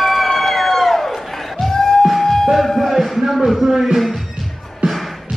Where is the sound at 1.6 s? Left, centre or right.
Centre.